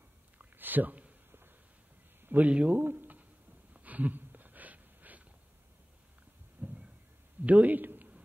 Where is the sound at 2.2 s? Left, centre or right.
Right.